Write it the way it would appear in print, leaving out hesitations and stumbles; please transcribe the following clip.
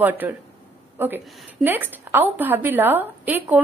Water. Okay, next, ଆଉ ଭାବିଲା ଏ।